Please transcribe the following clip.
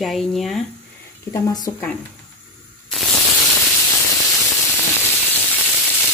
Jahenya kita masukkan.